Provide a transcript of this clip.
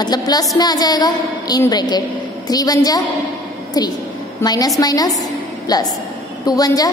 मतलब प्लस में आ जाएगा, इन ब्रैकेट 3 1 जा 3, minus minus plus, 2 1 जा।